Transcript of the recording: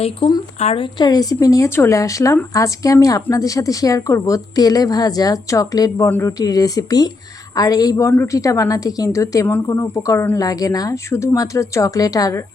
আলাইকুম, আরও একটা রেসিপি নিয়ে চলে আসলাম। আজকে আমি আপনাদের সাথে শেয়ার করব তেলে ভাজা চকলেট বনরুটির রেসিপি। আর এই বনরুটিটা বানাতে কিন্তু তেমন কোনো উপকরণ লাগে না, শুধুমাত্র চকলেট আর